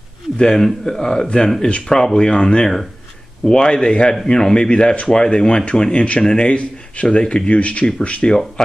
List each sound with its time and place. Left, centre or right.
0.4 s a man's voice: centre; by 1.5 s left
1.9 s a man's voice: centre; by 8.3 s left
8.6 s a man's voice: centre